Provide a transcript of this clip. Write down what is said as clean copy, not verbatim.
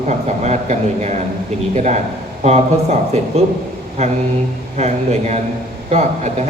ความสามารถกับหน่วยงานอย่างนี้ก็ได้ พอทดสอบเสร็จปุ๊บทางหน่วยงานก็อาจจะ